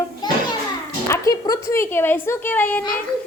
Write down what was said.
આખી પૃથ્વી કહેવાય. શું કહેવાય એને?